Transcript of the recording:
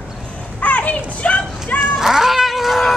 And he jumped down.